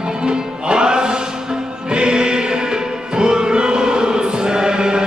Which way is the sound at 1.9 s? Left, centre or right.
Right.